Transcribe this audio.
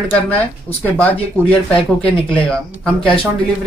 करना है, उसके बाद ये कुरियर पैक होके निकलेगा। हम cash on delivery.